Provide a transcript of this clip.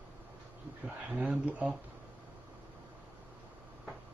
Keep your handle up.